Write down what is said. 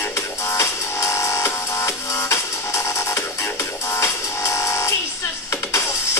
(no speech)